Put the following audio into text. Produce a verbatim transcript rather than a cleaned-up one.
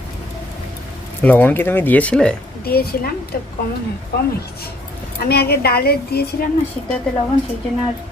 লবণ কি তুমি দিয়েছিলে? দিয়েছিলাম তো, কম হয়ে কম হয়ে গেছে। আমি আগে ডালে দিয়েছিলাম না সিদ্ধতে লবণ, সেই জন্য আর।